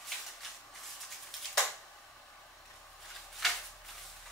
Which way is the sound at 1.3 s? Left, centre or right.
Centre.